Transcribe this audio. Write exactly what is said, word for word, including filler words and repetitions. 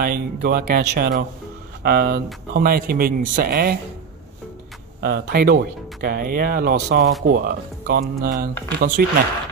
Goaka Channel. À, hôm nay thì mình sẽ uh, thay đổi cái lò xo của con uh, con switch này.